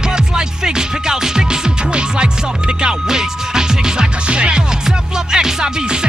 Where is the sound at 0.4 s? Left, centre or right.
Right.